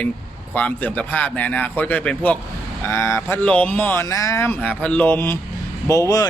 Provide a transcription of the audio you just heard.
ความเสื่อมสภาพในอนาคตก็จะเป็นพวก พัดลมหม้อน้ำพัดลม blower.